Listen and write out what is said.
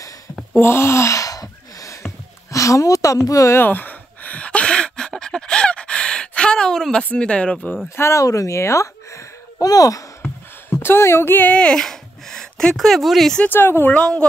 와, 아무것도 안 보여요. 사라오름 맞습니다, 여러분. 사라오름이에요. 어머, 저는 여기에 데크에 물이 있을 줄 알고 올라온 거예요.